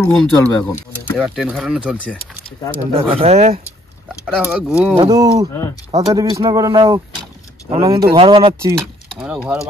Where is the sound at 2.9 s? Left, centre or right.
Centre.